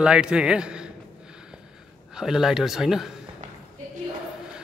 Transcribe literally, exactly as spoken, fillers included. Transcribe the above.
Light थियो यहाँ, अहिले लाइटहरू छैन।